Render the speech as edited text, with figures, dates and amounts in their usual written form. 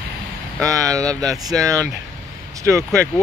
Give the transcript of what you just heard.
I love that sound. Let's do a quick